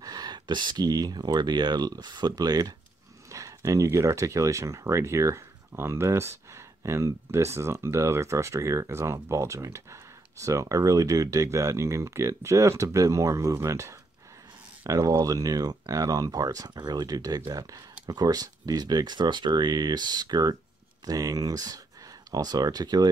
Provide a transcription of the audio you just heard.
the ski or the foot blade. And you get articulation right here on this, and this is the other thruster here is on a ball joint. So I really do dig that. You can get just a bit more movement out of all the new add-on parts. I really do dig that. Of course, these big thrustery skirt things also articulate.